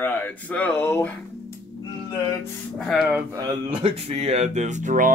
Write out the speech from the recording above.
Alright, so let's have a look-see at this